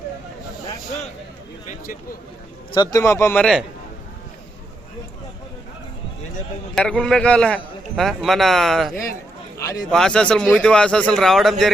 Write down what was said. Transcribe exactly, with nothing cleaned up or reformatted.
చెప్తామప్ప మరి ఎరగులమే కావాలా? ఆ, మన వాసస్సులు మూతి వాసస్సులు రావడం జరిగింది.